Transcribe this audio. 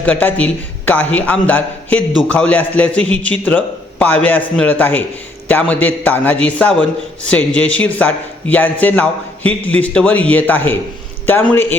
गटातील काही आमदार हे दुखावले असल्याचंही चित्र पाहावयास मिळत आहे. त्यामध्ये तानाजी सावंत, संजय शिरसाट यांचे नाव हिट लिस्टवर येत आहे. त्यामुळे.